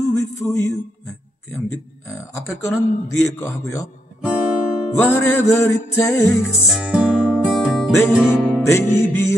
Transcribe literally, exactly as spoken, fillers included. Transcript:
It for you. 네, 그냥 밑, 에, 앞에 거는 위에 거 하고요. Whatever it takes, baby, baby.